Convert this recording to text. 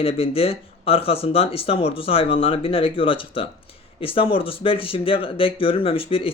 Bindi. Arkasından İslam ordusu hayvanlarına binerek yola çıktı. İslam ordusu belki şimdiye dek görülmemiş bir